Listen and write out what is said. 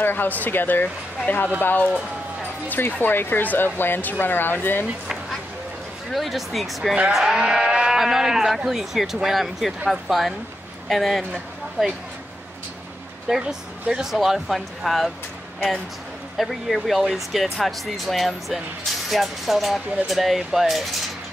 Our house together. They have about 3-4 acres of land to run around in. It's really just the experience. I'm not exactly here to win, I'm here to have fun. And then, like, they're just a lot of fun to have. And every year we always get attached to these lambs and we have to sell them at the end of the day, but